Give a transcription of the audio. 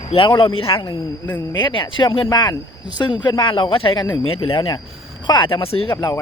แล้วเรามีทาง1เมตรเนี่ยเชื่อมเพื่อนบ้าน ซึ่งเพื่อนบ้านเราก็ใช้กัน 1 เมตรอยู่แล้วเนี่ยเขาอาจจะมาซื้อกับเรา